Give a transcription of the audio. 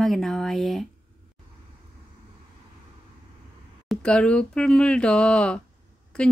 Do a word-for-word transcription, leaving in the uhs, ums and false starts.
나와예. 밀가루 풀물도.